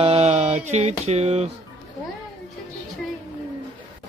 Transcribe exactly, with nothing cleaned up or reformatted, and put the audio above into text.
Choo-choo. Wow, choo-choo train.